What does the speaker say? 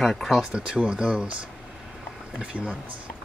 Try to cross the two of those in a few months.